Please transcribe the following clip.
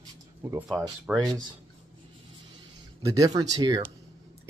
We'll go 5 sprays. The difference here